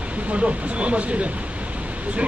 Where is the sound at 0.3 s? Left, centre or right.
Right.